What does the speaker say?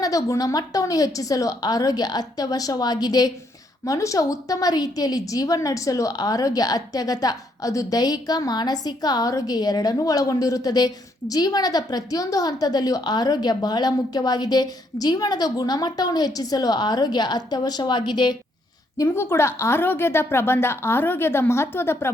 ಗುಣಮಟ್ಟವನ್ನು ಹೆಚ್ಚಿಸಲು ಆರೋಗ್ಯ ಅತ್ಯವಶ್ಯವಾಗಿದೆ. ಮನುಷ್ಯ ಉತ್ತಮ ರೀತಿಯಲ್ಲಿ ಜೀವನ ನಡೆಸಲು ಆರೋಗ್ಯ ಅತ್ಯಗತ್ಯ. ಅದು ದೈಹಿಕ, ಮಾನಸಿಕ ಆರೋಗ್ಯ ಎರಡನ್ನೂ ಒಳಗೊಂಡಿರುತ್ತದೆ. ಜೀವನದ ಪ್ರತಿಯೊಂದು ಹಂತದಲ್ಲಿಯೂ ಆರೋಗ್ಯ ಬಹಳ ಮುಖ್ಯವಾಗಿದೆ. ಜೀವನದ ಗುಣಮಟ್ಟವನ್ನು ಹೆಚ್ಚಿಸಲು ಆರೋಗ್ಯ ಅತ್ಯವಶ್ಯವಾಗಿದೆ. ನಿಮಗೂ ಕೂಡ ಆರೋಗ್ಯದ ಪ್ರಬಂಧ, ಆರೋಗ್ಯದ ಮಹತ್ವದ.